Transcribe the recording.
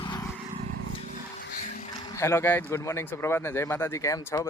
Hello guys, good morning, સુપ્રભાત ને જય માતાજી. કેમ છો?